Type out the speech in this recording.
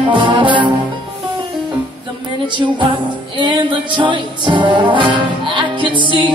The minute you walked in the joint, I could see.